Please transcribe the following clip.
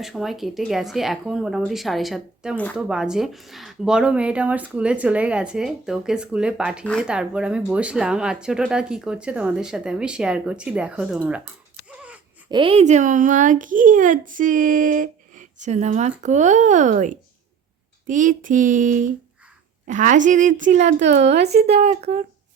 সময় কেটে গেছে, এখন মোটামুটি 7:30 মতো বাজে। বড় মেয়েটা আমার স্কুলে চলে গেছে, তো ওকে স্কুলে পাঠিয়ে তারপর আমি বসলাম। আর ছোটোটা কি করছে তোমাদের সাথে আমি শেয়ার করছি, দেখো তোমরা। এই যে মামা কি হচ্ছে, সোনামা কই, তিথি হাসি দিচ্ছিলা তো, হাসি দাও এখন।